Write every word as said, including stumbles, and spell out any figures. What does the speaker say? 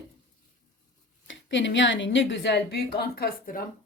Benim yani ne güzel büyük ankastram.